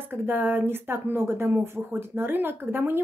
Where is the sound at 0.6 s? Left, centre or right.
Right.